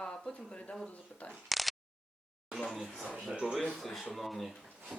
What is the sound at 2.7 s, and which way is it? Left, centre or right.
Speech, centre.